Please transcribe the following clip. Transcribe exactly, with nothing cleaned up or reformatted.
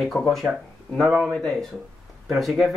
Cococha, no vamos a meter eso. Pero sí que es